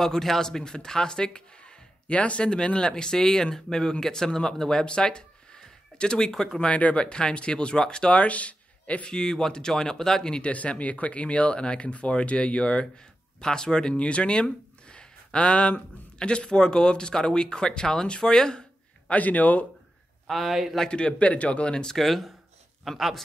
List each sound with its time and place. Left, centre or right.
0.0 s speech: centre
8.2 s speech: left
9.1 s speech: centre
10.5 s speech: left
12.9 s speech: centre
19.0 s speech: left
20.2 s speech: centre
20.9 s speech: left
21.9 s speech: centre